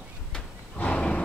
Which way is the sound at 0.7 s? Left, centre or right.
Centre.